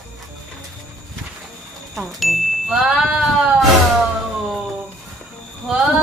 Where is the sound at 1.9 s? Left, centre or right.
Centre.